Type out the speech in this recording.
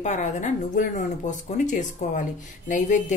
దీపారాధన నువ్వుల నూనె పోసుకొని చేసుకోవాలి. నైవేద్యం.